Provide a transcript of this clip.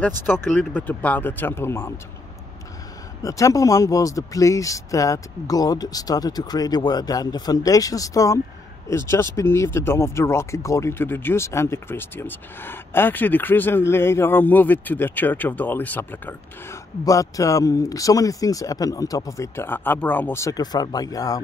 Let's talk a little bit about the Temple Mount. The Temple Mount was the place that God started to create the world, and the foundation stone is just beneath the Dome of the Rock, according to the Jews and the Christians. Actually, the Christians later moved it to the Church of the Holy Sepulchre. But so many things happened on top of it. Abraham was sacrificed by